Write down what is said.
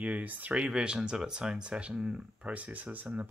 Used three versions of its own Saturn processors in the